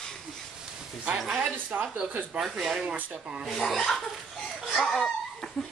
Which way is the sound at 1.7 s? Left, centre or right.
Right.